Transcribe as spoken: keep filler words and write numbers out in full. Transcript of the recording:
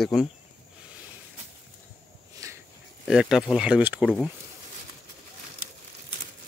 দেখুন, এই একটা ফল হারভেস্ট করব।